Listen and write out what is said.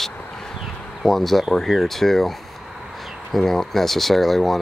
Ones that were here too. We don't necessarily want